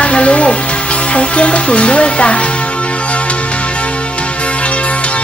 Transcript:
ๆนะลูก แคลเซียมก็สูงด้วยจ้ะ